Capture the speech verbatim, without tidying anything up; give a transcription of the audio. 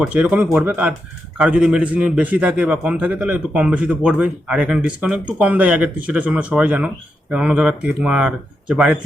পড়ছে, এরকমই পড়বে। আর কারো যদি মেডিসিন বেশি থাকে বা কম থাকে, তাহলে একটু কম বেশি তো পড়বেই। আর এখানে ডিসকাউন্ট একটু কম দেয় আগের থেকে, সেটা তোমরা সবাই জানো। অন্য জায়গার থেকে তোমার যে বাইরের।